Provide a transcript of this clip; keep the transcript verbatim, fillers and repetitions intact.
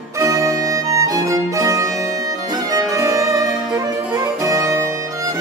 (no speech)